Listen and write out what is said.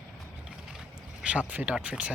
7 fit 8 fit.